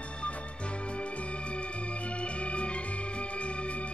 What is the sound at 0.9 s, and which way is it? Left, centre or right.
Organ, left.